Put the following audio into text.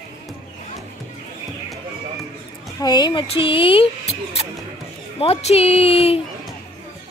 Hey, Mochi. Mochi.